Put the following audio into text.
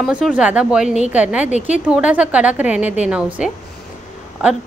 मसूर ज़्यादा बॉईल नहीं करना है, देखिए थोड़ा सा कड़क रहने देना उसे। और